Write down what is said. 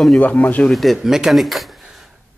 Ñuy wax majorité mécanique.